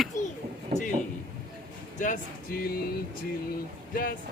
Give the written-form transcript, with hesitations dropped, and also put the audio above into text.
Chill, just chill, chill, just.